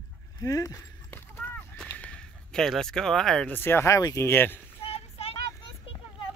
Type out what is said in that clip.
Okay, let's go higher. Let's see how high we can get.